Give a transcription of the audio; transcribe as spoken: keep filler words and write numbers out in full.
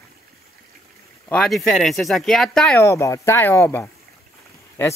Olha a diferença. Essa aqui é a taioba, ó. Taioba. Essa